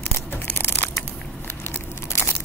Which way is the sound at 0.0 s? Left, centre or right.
Left.